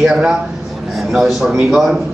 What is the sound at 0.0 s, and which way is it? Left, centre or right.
A man's voice, centre.